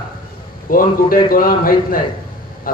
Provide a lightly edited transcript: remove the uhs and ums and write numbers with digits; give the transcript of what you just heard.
कोण कुठे कोणाला माहीत नाही.